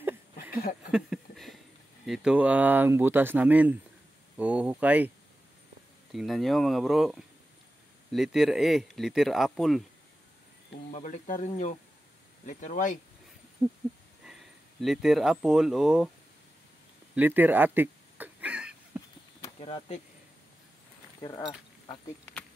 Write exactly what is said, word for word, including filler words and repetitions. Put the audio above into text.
Ito ang butas namin. O hukay. Tingnan nyo mga bro. Letter A, letter apple. Kung mabaliktarin nyo, letter Y. Letter apple o letter atik. Letter atik. Letter A, atik.